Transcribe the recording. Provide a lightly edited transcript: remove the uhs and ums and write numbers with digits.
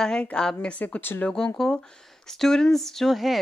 है आप में से कुछ लोगों को। स्टूडेंट्स जो है।